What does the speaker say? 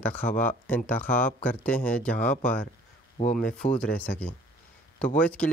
इंतख़ाब करते हैं जहाँ पर वो महफूज रह सकें। तो वो इसके।